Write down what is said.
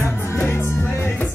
Takes place.